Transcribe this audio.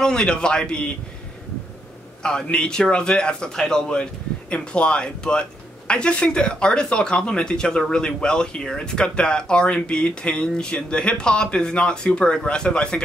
Only the vibey nature of it, as the title would imply, but I just think the artists all complement each other really well here. It's got that R&B tinge, and the hip-hop is not super aggressive. I think